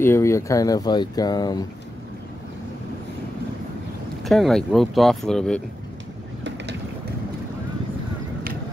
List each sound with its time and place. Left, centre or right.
0.0 s speech: centre
4.2 s speech: centre
6.4 s vehicle: right